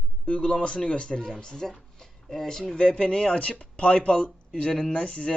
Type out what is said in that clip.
Uygulamasını göstereceğim size. Şimdi VPN'yi açıp PayPal üzerinden size.